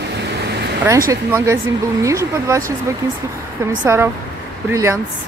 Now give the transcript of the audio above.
Раньше этот магазин был ниже по 26 бакинских комиссаров. Бриллиантс.